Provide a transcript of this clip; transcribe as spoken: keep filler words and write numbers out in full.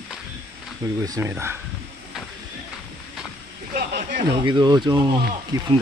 놀고 있습니다. 여기도 좀 깊은.